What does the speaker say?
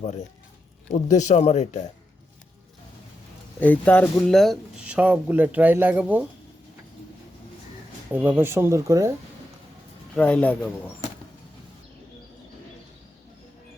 পারে। উদ্দেশ্য আমার এটা। এই তারগুলা সবগুলো ট্রাই লাগাবো, এভাবে সুন্দর করে ট্রাই লাগাবো।